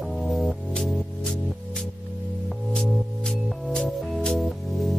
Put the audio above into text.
(no speech)